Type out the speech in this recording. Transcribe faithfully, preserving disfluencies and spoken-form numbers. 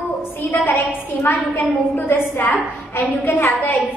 To see the correct schema, you can move to this tab and you can have the